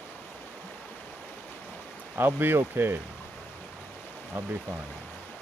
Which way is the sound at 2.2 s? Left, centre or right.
Right.